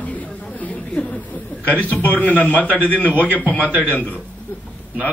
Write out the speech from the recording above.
ಕರಿಸುಬ್ಬ ಅವ್ರನ್ನ ನಾನು ಮಾತಾಡಿದ್ದೀನಿ, ಹೋಗ್ಯಪ್ಪ ಮಾತಾಡಿ ಅಂದ್ರು.